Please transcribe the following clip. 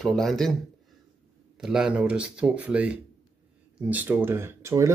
Floor landing. The landlord has thoughtfully installed a toilet.